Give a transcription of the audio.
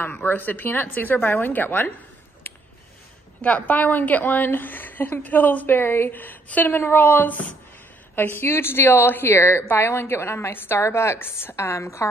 Roasted peanuts. These are buy one, get one. Got buy one, get one Pillsbury cinnamon rolls. A huge deal here. Buy one, get one on my Starbucks.